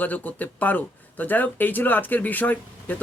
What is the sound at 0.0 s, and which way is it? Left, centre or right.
Speech, left.